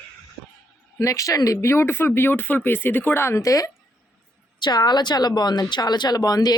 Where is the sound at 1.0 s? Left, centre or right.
Left.